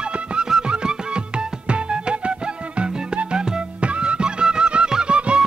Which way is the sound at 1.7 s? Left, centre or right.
Right.